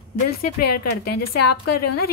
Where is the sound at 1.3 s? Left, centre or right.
Left.